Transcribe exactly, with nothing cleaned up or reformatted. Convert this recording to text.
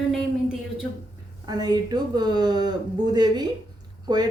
Name in the YouTube? On YouTube, uh, Bhudevi.